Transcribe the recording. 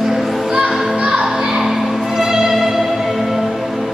(no speech)